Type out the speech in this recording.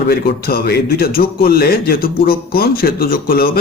বের করতে হবে। এই দুইটা যোগ করলে, যেহেতু পূরক কোণ সেহেতু যোগ করলে হবে।